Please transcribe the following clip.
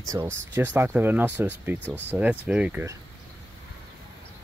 Beetles, just like the rhinoceros beetles, so that's very good.